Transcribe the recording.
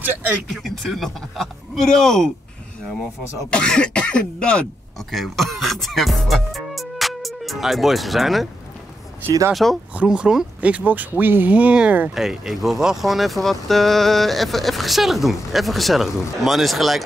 Ik doe normaal. Bro. Ja, man, van zijn appel. Dan. Oké, wacht even. Hey boys, we zijn er. Zie je daar zo? Groen, groen. Xbox, we here. Hey, ik wil wel gewoon even wat, even gezellig doen. Even gezellig doen. Man is gelijk.